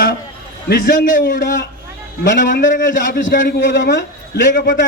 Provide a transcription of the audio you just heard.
నిజంగా కూడా మనమందరం కలిసి ఆఫీస్ కాడికి పోదామా, లేకపోతే?